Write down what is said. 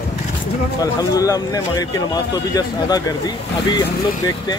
अल्हम्दुलिल्लाह हमने मगरिब की नमाज़ तो अभी जस्ट अदा कर दी। अभी हम लोग देखते हैं।